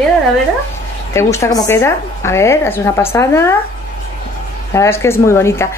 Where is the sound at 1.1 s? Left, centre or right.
Centre.